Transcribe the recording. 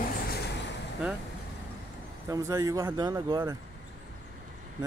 Né? Estamos aí guardando agora.